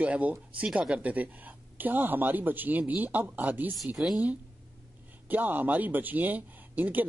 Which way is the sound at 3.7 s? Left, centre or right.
Centre.